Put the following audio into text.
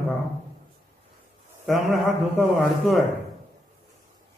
नका. त्यामुळे हा धोका वाढतो आहे.